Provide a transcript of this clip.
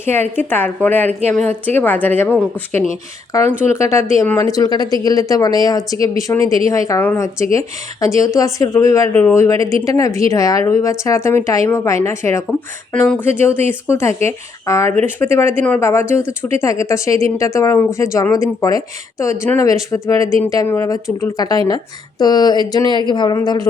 আর কি তারপরে আর কি আমি হচ্ছে কি বাজারে যাবো অঙ্কুশকে নিয়ে। কারণ চুল কাটা দিয়ে মানে চুল কাটাতে গেলে তো মানে হচ্ছে গিয়ে ভীষণই দেরি হয়। কারণ হচ্ছে গিয়ে যেহেতু আজকে রবিবার, রবিবারের দিনটা না ভিড় হয়, আর রবিবার ছাড়া তো আমি টাইমও পাই না সেরকম। মানে অঙ্কুশের যেহেতু স্কুল থাকে, আর বৃহস্পতিবারের দিন ওর বাবার যেহেতু ছুটি থাকে, তা সেই দিনটা তো আমার অঙ্কুশের জন্মদিন পড়ে, তো ওর জন্য না বৃহস্পতিবারের দিনটা আমি ওর আবার চুল টুল কাটাই না। তো এর জন্যই আর কি ভাবলাম তাহলে।